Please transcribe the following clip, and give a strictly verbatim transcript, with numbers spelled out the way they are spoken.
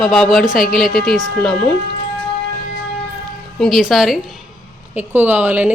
మా బాబుగాడు సైకిల్ అయితే తీసుకున్నాము. ఇంక ఈసారి ఎక్కువ కావాలని.